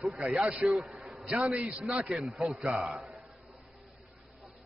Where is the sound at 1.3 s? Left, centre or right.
Right; by 3.0 s centre.